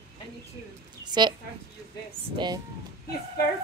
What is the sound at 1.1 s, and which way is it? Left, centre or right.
Speech, centre.